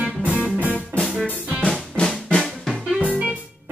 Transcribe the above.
(no speech)